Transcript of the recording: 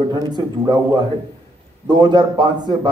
संगठन से जुड़ा हुआ है। 2005 से।